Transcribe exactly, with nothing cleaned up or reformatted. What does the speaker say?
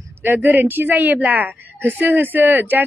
गोरोन्थि जायोब्ला होसो होसो।